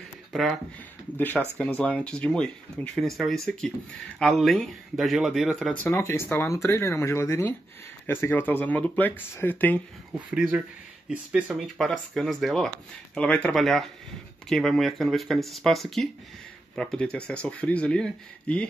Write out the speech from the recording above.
Para deixar as canas lá antes de moer. Então o diferencial é esse aqui. Além da geladeira tradicional, que é instalar no trailer, né? Uma geladeirinha. Essa aqui ela está usando uma duplex. Tem o freezer especialmente para as canas dela lá. Ela vai trabalhar, quem vai moer a cana vai ficar nesse espaço aqui, para poder ter acesso ao freezer ali, né? E